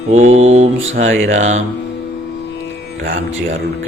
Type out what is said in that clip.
Om Sairam. Ramji Arul.